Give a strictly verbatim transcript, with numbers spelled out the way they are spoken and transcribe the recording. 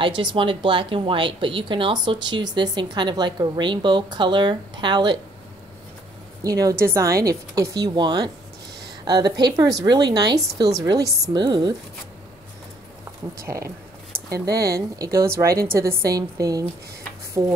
I just wanted black and white, but you can also choose this in kind of like a rainbow color palette, you know, design if, if you want. Uh, the paper is really nice, feels really smooth. Okay, and then it goes right into the same thing for